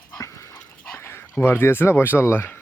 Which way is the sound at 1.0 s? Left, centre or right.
Left.